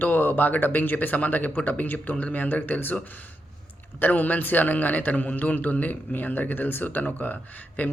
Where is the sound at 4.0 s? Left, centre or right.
Left.